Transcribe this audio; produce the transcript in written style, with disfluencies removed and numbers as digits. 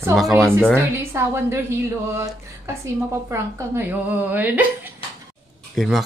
Sorry, Mga ka-wonder. Sister Lisa, Wonder Hilot. Kasi mapaprank ka ngayon. Yun mga.